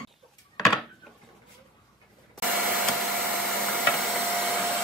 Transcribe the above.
(no speech)